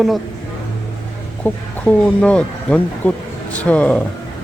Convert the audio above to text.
코코넛 연꽃차.